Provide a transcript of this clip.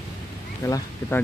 Oke lah, kita.